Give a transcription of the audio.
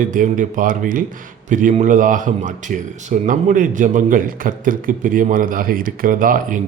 தேவனுடைய பார்வையில் பிரியமுள்ளதாக மாற்றியது. ஸோ நம்முடைய ஜெபங்கள் கர்த்தருக்கு பிரியமானதாக இருக்கிறதா?